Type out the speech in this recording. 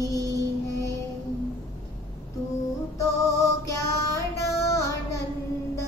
है। तू तो ज्ञानानंद।